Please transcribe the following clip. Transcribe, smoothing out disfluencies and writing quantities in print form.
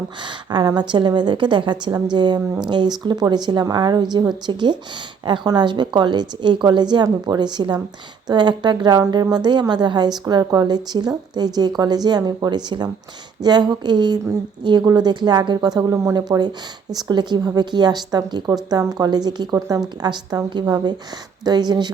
আর আমার ছেলে মেয়েদেরকে দেখাচ্ছিলাম যে এই স্কুলে পড়েছিলাম। আর ওই যে হচ্ছে গিয়ে এখন আসবে কলেজ, এই কলেজে আমি পড়েছিলাম। তো একটা গ্রাউন্ডের মধ্যেই আমাদের হাই স্কুল আর কলেজ ছিল, তো এই যে কলেজে আমি পড়েছিলাম। যাই হোক, এই ইয়েগুলো দেখলে আগের কথাগুলো মনে পড়ে, স্কুলে কিভাবে কি আসতাম, কি করতাম, কলেজে কি করতাম, আসতাম কিভাবে। তো এই জিনিস।